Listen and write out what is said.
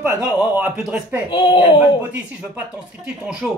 Pas, non, oh, un peu de respect. Oh. Il y a une bonne beauté ici, je veux pas ton striptease, ton show.